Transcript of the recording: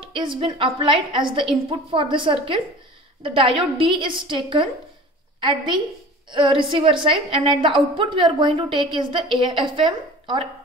Is been applied as the input for the circuit. The diode D is taken at the receiver side, and at the output we are going to take is the AFM or